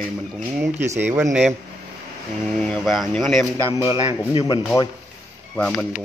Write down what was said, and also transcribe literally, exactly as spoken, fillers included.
Mình cũng muốn chia sẻ với anh em và những anh em đam mê lan cũng như mình thôi, và mình cũng.